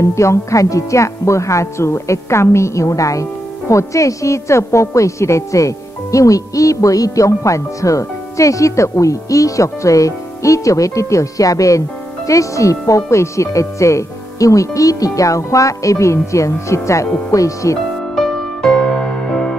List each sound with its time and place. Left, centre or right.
0.0 s speech: left
18.1 s music: centre